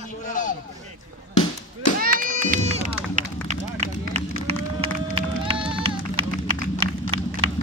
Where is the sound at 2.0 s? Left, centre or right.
Right.